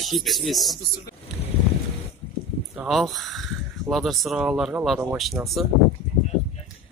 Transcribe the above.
75. Al, Lada soraǵanlarǵa Lada mashinası.